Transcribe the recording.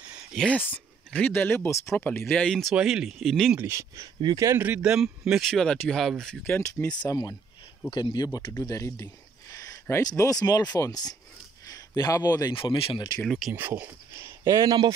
Yes, read the labels properly. They are in Swahili, in English. If you can't read them, make sure that you can't miss someone who can be able to do the reading, right? Those small fonts, they have all the information that you're looking for. Number